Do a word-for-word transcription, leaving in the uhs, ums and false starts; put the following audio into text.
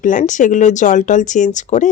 Plant, সেগুলো জল টল change করে।